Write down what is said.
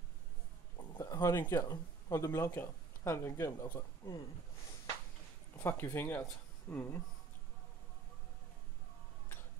Har rynka? Har du blaka? Herregud alltså. Mm. Fuck you fingret. Mm.